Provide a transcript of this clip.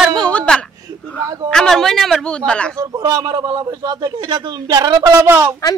বহুত বালা, আমার ময়না আমার বহুত বালা। বড় আমার বালা পাইছো, আজ এটা তুমি বেড়ারে বালা পাও। আমি।